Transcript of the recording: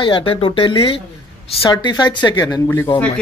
ইয়াতে totally certified second hand বুলি কওঁ মই।